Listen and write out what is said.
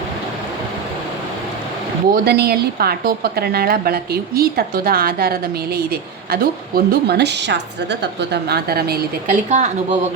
ಬೋಧನೆಯಲ್ಲಿ ಪಾಠೋಪಕರಣಗಳ ಬಳಕೆಯು ಈ ತತ್ವದ ಆಧಾರದ ಮೇಲೆ ಇದೆ. ಅದು ಒಂದು ಮನಃಶಾಸ್ತ್ರದ ತತ್ವದ ಆಧಾರ ಮೇಲಿದೆ. ಕಲಿಕಾ ಅನುಭವಗಳ.